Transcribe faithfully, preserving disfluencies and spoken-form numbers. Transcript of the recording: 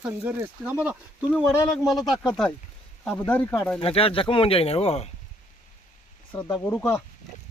संघ रेस्ट थांबा ना, तुम्ही वडायला मला ताकद आहे, अबदारी काढायला. नाही, त्यात जखम होऊन जाई नाही हो. श्रद्धा, वडू का?